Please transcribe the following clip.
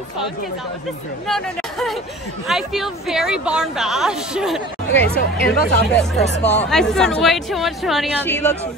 Punk, is that what this is? No, no, no. I feel very barn bash. Okay, so Annabelle's outfit, first of all. I spent way too much money on She looks